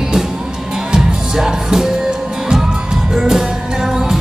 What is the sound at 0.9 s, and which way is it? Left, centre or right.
Music, centre.